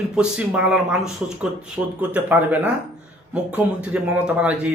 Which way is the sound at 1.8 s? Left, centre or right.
Centre.